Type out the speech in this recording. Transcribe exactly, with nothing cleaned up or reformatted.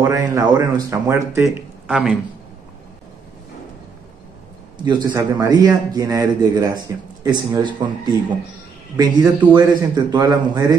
Ahora en la hora de nuestra muerte. Amén. Dios te salve María, llena eres de gracia, el Señor es contigo. Bendita tú eres entre todas las mujeres.